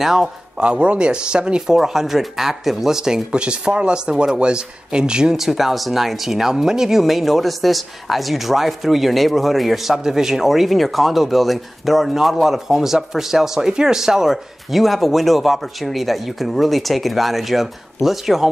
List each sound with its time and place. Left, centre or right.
0.0 s speech: centre
0.6 s speech: centre